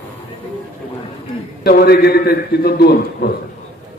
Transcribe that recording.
वर गेली तर तिथं दोन. हो सर.